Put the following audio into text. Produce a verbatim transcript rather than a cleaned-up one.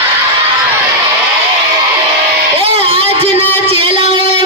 એ આજના ચેલાઓ.